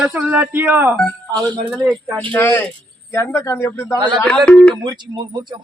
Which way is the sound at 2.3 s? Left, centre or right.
Left.